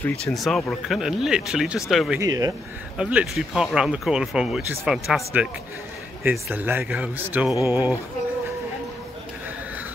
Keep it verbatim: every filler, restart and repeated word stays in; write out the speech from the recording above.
Street in Saarbrücken, and literally just over here, I've literally parked round the corner from it, which is fantastic, is the Lego store.